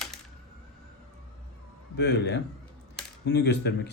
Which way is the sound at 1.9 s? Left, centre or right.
Left.